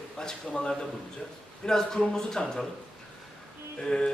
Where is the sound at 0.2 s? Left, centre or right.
Centre.